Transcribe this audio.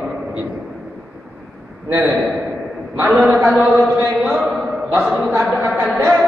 Gitu. Nah. Maknanya kalau orang tu bengong, bahasa ini tak ada akal.